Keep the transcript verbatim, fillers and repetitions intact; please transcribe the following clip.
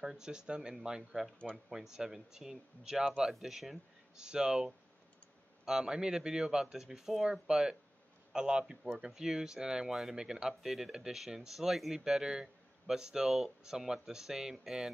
Card system in Minecraft one point seventeen Java Edition. So um, I made a video about this before, but a lot of people were confused, and I wanted to make an updated edition, slightly better, but still somewhat the same. And